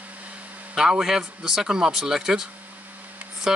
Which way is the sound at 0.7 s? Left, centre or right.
Centre.